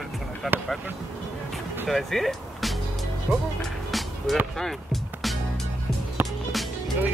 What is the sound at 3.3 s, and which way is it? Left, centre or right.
Speech, right.